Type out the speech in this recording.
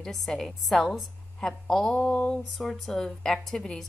To say cells have all sorts of activities.